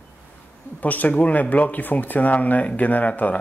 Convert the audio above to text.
Poszczególne bloki funkcjonalne generatora.